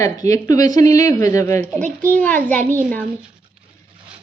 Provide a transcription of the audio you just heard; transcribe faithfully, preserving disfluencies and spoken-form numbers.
আর কি, একটু বেছে নিলেই হয়ে যাবে আর কি। এটা কি মাছ জানি না আমি।